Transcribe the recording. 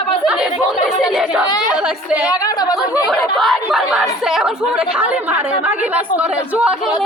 আমি ফোন দিছি, নেটওয়ার্ক লাগছে। আমার ফুফুরে কয়েকবার মারছে, আমার ফুফুরে খালি মারে, মাগি বাস করে, জুয়া খেলে।